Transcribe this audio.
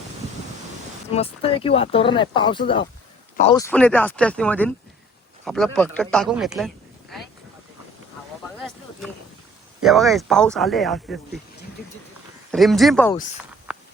मस्त आहे की वातावरण आहे पावसाचा. पाऊस पण येते आस्ते आस्ते मधील. आपला फक्त टाकून घेतलाय. या बघा, पाऊस आले आस्ते आस्ते, रिमझिम पाऊस.